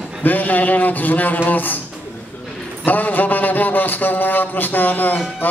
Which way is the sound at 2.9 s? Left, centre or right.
Left.